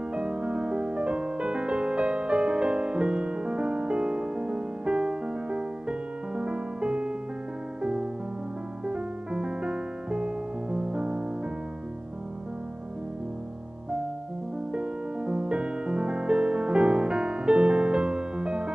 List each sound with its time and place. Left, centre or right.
0.1 s music: right
14.7 s music: centre